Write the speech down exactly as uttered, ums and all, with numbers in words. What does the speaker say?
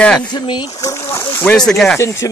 Listen to me. Where's the gap? Listen to